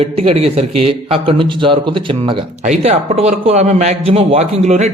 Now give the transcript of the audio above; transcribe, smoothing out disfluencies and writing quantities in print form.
గట్టిగా అడిగేసరికి అక్కడి నుంచి జారుకుంది చిన్నగా. అయితే అప్పటి వరకు ఆమె మాక్సిమం వాకింగ్ లోనే.